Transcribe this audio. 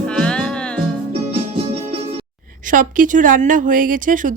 হ্যাঁ। সব কিছু রান্না হয়ে গেছে, শুধু।